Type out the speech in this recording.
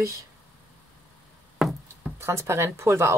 Transparentpulver.